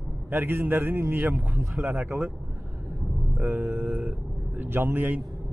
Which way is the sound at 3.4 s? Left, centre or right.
Right.